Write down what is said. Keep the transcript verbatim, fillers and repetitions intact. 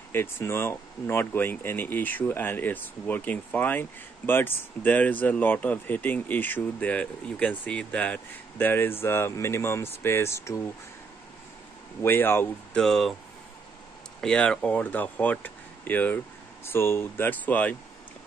It's no not going any issue and it's working fine. But there is a lot of heating issue there. You can see that there is a minimum space to weigh out the air or the hot air. So that's why.